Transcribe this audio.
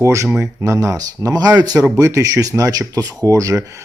Схожими на нас, намагаються робити щось начебто схоже.